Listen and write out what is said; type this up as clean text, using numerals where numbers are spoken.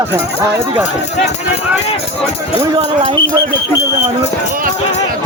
হ্যাঁ, এদিকে আসেন। ওই লাইন ধরে দেখতেছে মানুষ।